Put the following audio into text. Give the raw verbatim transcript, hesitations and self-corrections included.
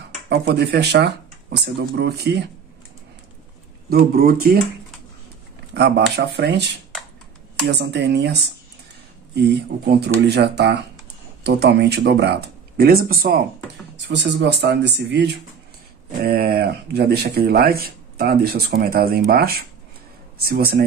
Para poder fechar, você dobrou aqui, dobrou aqui, abaixa a frente e as anteninhas, e o controle já tá totalmente dobrado. Beleza, pessoal? Se vocês gostaram desse vídeo, é, já deixa aquele like, tá? Deixa os comentários aí embaixo. Se você não é